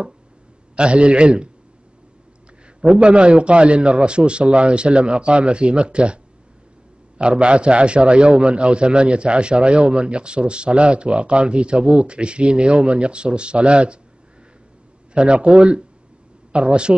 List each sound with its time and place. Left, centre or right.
0.7 s a man's voice: right
2.8 s a man's voice: right
7.2 s a man's voice: right
15.1 s a man's voice: right